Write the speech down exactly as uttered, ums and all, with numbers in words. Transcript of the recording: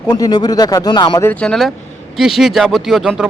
Continue video দেখার জন্য আমাদের চ্যানেলে কৃষি যাবতীয় যন্ত্র।